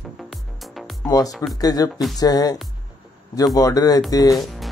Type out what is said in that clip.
MOSFET के जो पीछे है, जो बॉर्डर रहती है।